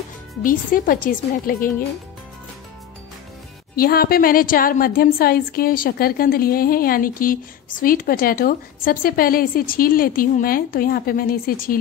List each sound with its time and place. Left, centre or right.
0.4 s a woman's voice: left
3.7 s a woman's voice: left